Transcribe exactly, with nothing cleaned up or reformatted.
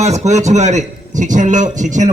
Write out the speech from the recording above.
Coach గారి శిక్షణలో శిక్షణ.